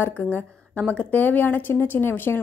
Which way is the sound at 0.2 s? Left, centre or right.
Left.